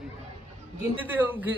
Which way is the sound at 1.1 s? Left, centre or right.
Centre.